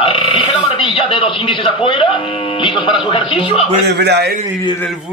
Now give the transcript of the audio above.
Fije la barbilla, dedos índices afuera. ¿Listos para su ejercicio? Bueno, espera, él vivía en el